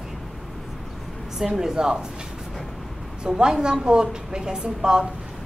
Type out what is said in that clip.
Same result. So one example we can think about.